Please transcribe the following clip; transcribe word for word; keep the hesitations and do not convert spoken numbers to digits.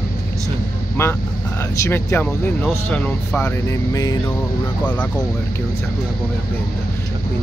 Sì. Ma eh, ci mettiamo del nostro a non fare nemmeno una la cover, che non siamo una cover band. Quindi.